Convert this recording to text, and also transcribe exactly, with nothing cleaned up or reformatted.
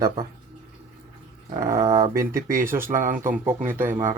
Pa. Uh, twenty pesos lang ang tumpok nito eh, mga.